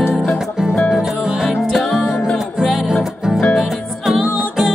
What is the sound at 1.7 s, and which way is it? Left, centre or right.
Music, centre.